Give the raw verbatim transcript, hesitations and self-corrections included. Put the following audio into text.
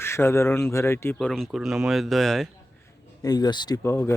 সাধারণ ভ্যারাইটি, পরম করুণাময়ের দয়ায় এই গাছটি পাওয়া গেল।